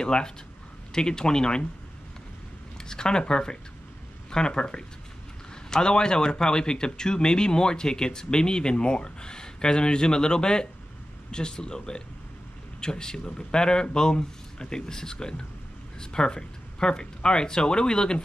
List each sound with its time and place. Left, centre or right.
0.0 s speech: left
2.9 s speech: centre